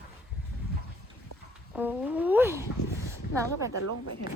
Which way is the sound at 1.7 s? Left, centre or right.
Centre.